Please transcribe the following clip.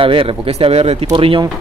ABR, porque este ABR de tipo riñón